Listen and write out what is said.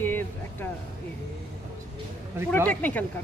একটা পুরো টেকনিক্যাল কারণ।